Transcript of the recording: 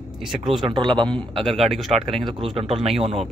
इससे cruise control, अब हम अगर गाड़ी को स्टार्ट करेंगे तो क्रूज़ कंट्रोल नहीं ऑन हो।